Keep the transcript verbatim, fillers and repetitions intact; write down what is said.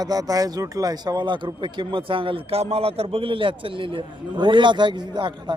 दात आहे, जुटलाय, सव्वा लाख रुपये किंमत सांगायला. का मला तर बघलेली आहे, चाललेली आहे, रोडलाच आहे की आकडा.